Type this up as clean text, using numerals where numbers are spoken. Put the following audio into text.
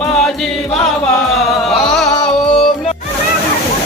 माझी बाबा. ओम.